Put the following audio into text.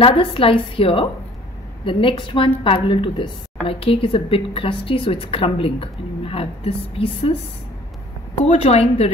Another slice here, the next one parallel to this. My cake is a bit crusty, so it's crumbling. And you have these pieces. Co-join the